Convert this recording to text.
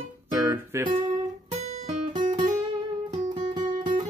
Third, fifth.